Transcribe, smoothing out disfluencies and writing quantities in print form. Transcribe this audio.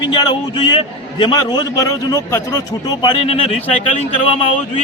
Yard હોવું જોઈએ, જેમાં રોજ બરોજનો કચરો છૂટો પાડીને એને રિસાયકલિંગ કરવામાં આવવો જોઈએ.